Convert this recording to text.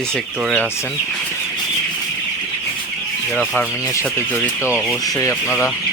সেক্টরে আছেন, যারা ফার্মিংয়ের সাথে জড়িত, অবশ্যই আপনারা।